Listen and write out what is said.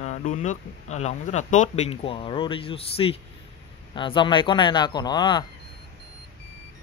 Đun nước nóng rất là tốt, bình của Zojirushi. Dòng này con này là của nó.